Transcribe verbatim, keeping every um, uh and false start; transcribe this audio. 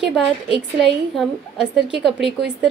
के बाद एक सिलाई हम अस्तर के कपड़े को इस तरह।